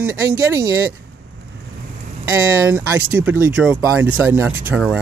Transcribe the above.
And getting it, and I stupidly drove by and decided not to turn around.